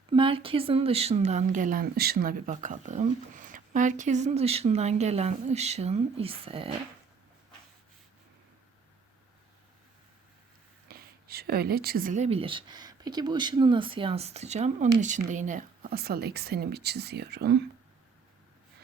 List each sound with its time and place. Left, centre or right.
0.1 s a woman's voice: centre
10.8 s a woman's voice: right